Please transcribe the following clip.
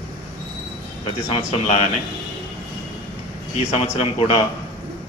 ప్రతి సంవత్సరం లాగానే ఈ సంవత్సరం కూడా.